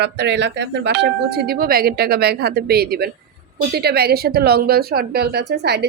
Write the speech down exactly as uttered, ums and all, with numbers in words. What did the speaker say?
আপনার এলাকায় আপনার বাসায় পৌঁছে দিব, ব্যাগের টাকা ব্যাগ হাতে পেয়ে দিবেন। প্রতিটা ব্যাগের সাথে long belt, short belt আছে, সাইডে।